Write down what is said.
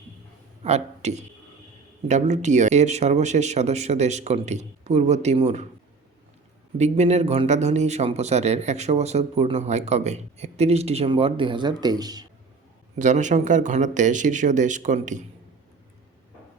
আটটি। ডাব্লিউটিও এর সর্বশেষ সদস্য দেশ কোনটি? পূর্ব তিমুর। বিগ বেনের ঘণ্টাধ্বনি সম্প্রচারের 100 বছর পূর্ণ হয় কবে? 31 ডিসেম্বর 2023। জনসংখ্যার ঘনত্বে শীর্ষ দেশ কোনটি?